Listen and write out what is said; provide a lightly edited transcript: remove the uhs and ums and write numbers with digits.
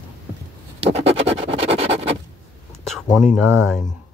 29.